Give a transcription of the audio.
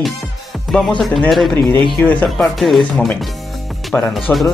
Vamos a tener el privilegio de ser parte de ese momento. Para nosotros,